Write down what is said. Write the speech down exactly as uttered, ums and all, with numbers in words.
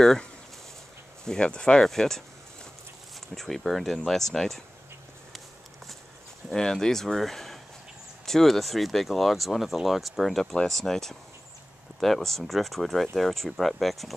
Here we have the fire pit, which we burned in last night. And these were two of the three big logs. One of the logs burned up last night. But that was some driftwood right there, which we brought back from the